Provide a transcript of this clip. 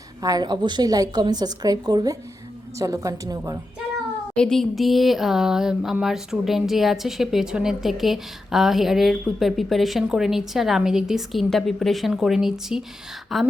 আর অবশ্যই like, comment, subscribe করবে। চলো কন্টিনিউ করো। এদিক দিয়ে আমার স্টুডেন্ট যে আছে সে পেছনের থেকে হেয়ারের প্রিপারেশন করে নিচ্ছে, আর আমি এদিক দিয়ে স্কিনটা প্রিপারেশন করে নিচ্ছি। আমি।